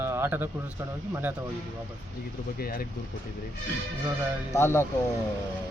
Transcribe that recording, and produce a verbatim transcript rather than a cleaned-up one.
ಆಟೋದಾಗ ಕೂರಿಸ್ಕೊಂಡು ಹೋಗಿ ಮನೆ ಹತ್ರ ಹೋಗಿದ್ವಿ ವಾಪಸ್. ಈಗ ಇದ್ರ ಬಗ್ಗೆ ಯಾರಿಗೆ ದೂರು ಕೊಟ್ಟಿದ್ರಿ? ಇವಾಗ ತಾಲ್ಲೂಕು.